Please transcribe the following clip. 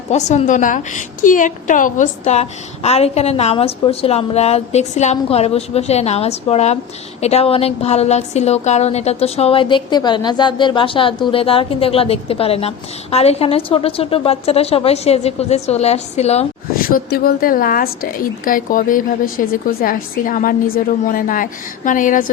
পছন্দ না, কি একটা অবস্থা। আর এখানে নামাজ পড়ছিল, আমরা দেখছিলাম ঘরে বসে বসে নামাজ পড়া, এটাও অনেক ভালো লাগছিল, কারণ এটা তো সবাই দেখতে পারে না, যাদের বাসা দূরে তারা কিন্তু এগুলা দেখতে পারে না। আর এখানে ছোট ছোট বাচ্চারা সবাই সেজে গুজে চলে আসছিল। সত্যি বলতে লাস্ট ঈদগায় কবে এভাবে সেজে গুজে আসছি আমার নিজেরও মনে নাই, মানে এরা।